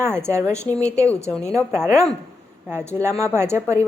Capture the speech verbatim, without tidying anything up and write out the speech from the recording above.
હજાર વર્ષ નિમિત્તે ઉજવણીનો પ્રારંભ. રાજુલામાં ભાજપ પરિવાર.